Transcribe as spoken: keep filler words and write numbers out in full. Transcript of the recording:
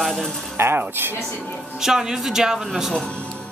Then. Ouch. Yes, it is. Sean, use the javelin missile.